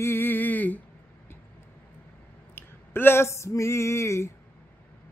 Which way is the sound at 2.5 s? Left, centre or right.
Left.